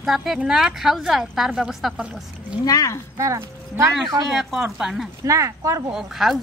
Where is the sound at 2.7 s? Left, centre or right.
Left.